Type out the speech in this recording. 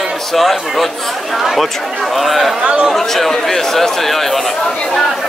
Sajmu rodicu. Hoću. Ona je unuče od dvije sestre, ja i ona.